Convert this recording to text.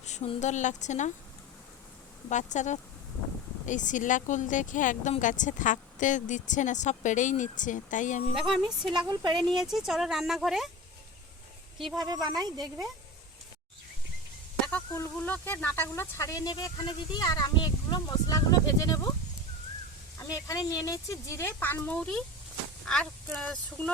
সুন্দর লাগছে না? বাচ্চারা এই শিলাকুল দেখে একদম গাছে থাকতে দিচ্ছে না, সব পেড়েই নিচ্ছে। তাই আমি দেখো আমি শিলাকুল পেড়ে নিয়েছি। চলো রান্নাঘরে কিভাবে বানাই দেখবে। দেখো কুলগুলোকে নাটাগুলো ছাড়িয়ে নেবে এখানে দিদি, আর আমি এগুলো মশলাগুলো ভেজে নেব। আমি এখানে নিয়ে নিয়েছি জিরে, পানমৌরি আর শুকনো।